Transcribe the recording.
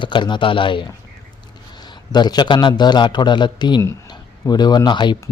करण्यात आला आहे. दर्शकांना दर आठवड्याला तीन व्हिडिओंना हाईप.